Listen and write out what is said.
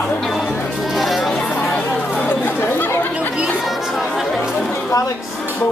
Alex.